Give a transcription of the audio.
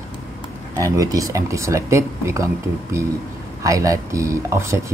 And with this empty selected, we're going to be highlight the offset.